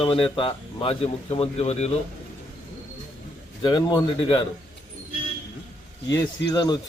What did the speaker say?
నేత మాజీ ముఖ్యమంత్రి వర్యులు జగన్మోహన్ రెడ్డి గారు ఏ సీజన్.